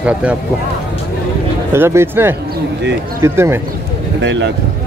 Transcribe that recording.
दिखाते हैं आपको। चाचा बेचना है? जी। कितने में? 2.5 लाख।